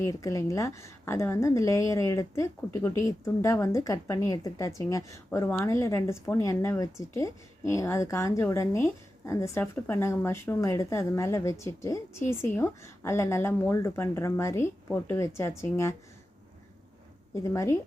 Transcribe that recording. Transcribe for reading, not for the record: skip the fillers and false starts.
இருக்குது இல்லைங்களா, அதை வந்து அந்த லேயரை எடுத்து குட்டி குட்டி துண்டாக வந்து கட் பண்ணி எடுத்துக்கிட்டாச்சுங்க. ஒரு வாணலியில் 2 ஸ்பூன் எண்ணெய் வச்சுட்டு அது காஞ்ச உடனே அந்த ஸ்டஃப்டு பண்ண மஷ்ரூமை எடுத்து அது மேலே வச்சுட்டு சீஸையும் அதில் நல்லா மோல்டு பண்ணுற மாதிரி போட்டு வச்சாச்சுங்க. இது மாதிரி.